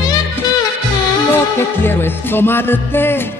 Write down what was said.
Lo que quiero es tomarte.